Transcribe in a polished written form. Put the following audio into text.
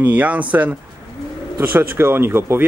Jansen. Troszeczkę o nich opowiem.